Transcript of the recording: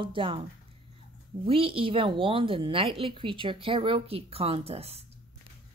Down. We even won the Nightly Creature karaoke contest.